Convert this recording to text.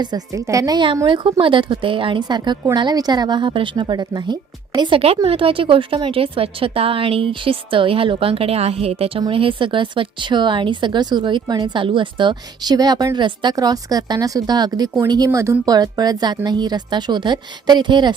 असतील त्यांना यामुळे खूप मदत होते आणि सारखं कोणाला विचारावा हा प्रश्न पडत नाही. आणि सगळ्यात महत्त्वाची गोष्ट म्हणजे स्वच्छता आणि शिस्त ह्या लोकांकडे आहे, त्याच्यामुळे हे सगळं स्वच्छ आणि सगळं सुरळीतपणे चालू असतं. शिवाय आपण रस्ता क्रॉस करताना सुद्धा अगदी कोणीही मधून पळत पळत जात नाही रस्ता शोधत, तर इथे.